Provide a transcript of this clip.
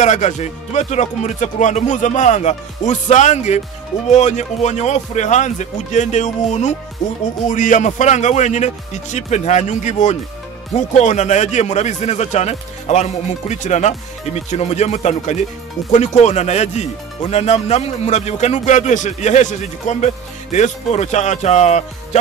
Garagaje tube turakumuritse ku ruhando mpuzamahanga, usange ubonye offre hanze, ugendeye ubuntu, uriye amafaranga wenyine, ikipe nta nyungu ibonye. Nk'uko Onana yagiye, murabizi neza cyane abantu mukurikirana imikino mugiye mutandukanye, uko niko Onana yagiye. Onana namwe murabyibuka nubwo yahesheje igikombe Rayon Sport cya.